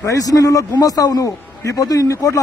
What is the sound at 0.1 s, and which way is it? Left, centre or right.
A man's voice, left.